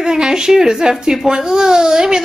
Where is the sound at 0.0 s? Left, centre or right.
Right.